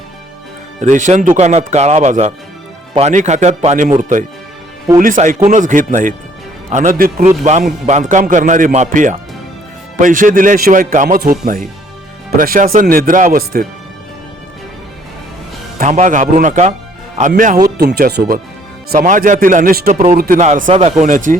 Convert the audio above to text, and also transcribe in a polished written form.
Ration दुकानात काळा बाजार, पाणी खात्यात पाणी मुरतंय, पोलीस ऐकूनच घेत नाहीत. अनधिकृत बांधकाम करणारी माफिया, पैसे दिल्याशिवाय कामच होत नाही. प्रशासन निद्रा अवस्थेत. थांबा, घाबरू नका, आम्ही आहोत तुमच्यासोबत. समाजातील अनिष्ट प्रवृत्तींना आरसा दाखवण्याची.